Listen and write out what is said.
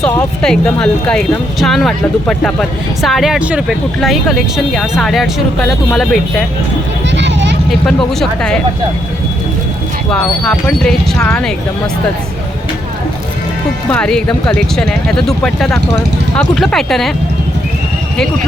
Soft आहे एकदम, हलका एकदम छान वाटलं. दुपट्टा पण 850 रुपये. कुठलाही कलेक्शन घ्या, 850 रुपयाला तुम्हाला भेटत आहे. हे पण बघू शकताय. वाव, हा पण ड्रेस छान आहे एकदम मस्तच, खूप भारी एकदम कलेक्शन आहे. ह्याचा दुपट्टा दाखवा. हा कुठला पॅटर्न आहे? हे कुठलं?